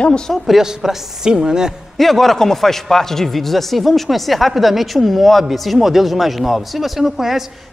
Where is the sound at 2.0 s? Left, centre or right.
Centre.